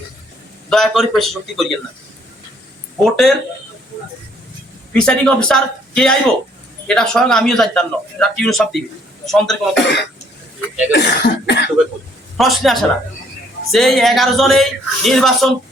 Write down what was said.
দয়া করে পেশি শক্তি করিয়েন না। ভোটের প্রিসাইডিং অফিসার কে আইব এটা স্বয়ং আমিও জানতাম না, এটা টিউন সব দিবে, সন্দেহের কোনো কারণ নাই, প্রশ্নে আসে না। যে 11 জন এই নির্বাচন।